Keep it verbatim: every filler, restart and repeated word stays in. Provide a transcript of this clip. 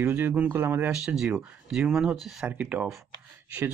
Zero zero গুণ করলে আমাদের আসছে জিরো, জিরো মানে হচ্ছে সার্কিট অফ। সে।